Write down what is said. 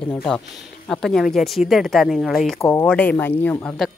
കേട്ടോ. അപ്പം ഞാൻ വിചാരിച്ചു ഇതെടുത്താൽ നിങ്ങൾ ഈ കോടയും മഞ്ഞും അതൊക്കെ.